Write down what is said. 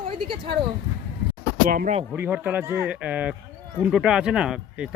তো আমরা হরিহরতলা যে কুণ্ডটা আছে না,